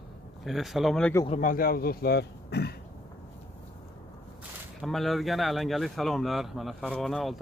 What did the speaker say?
Assalomu alaykum, hurmatli aziz do'stlar. Hammalaringizga yana alangali salomlar. Mana Farg'ona.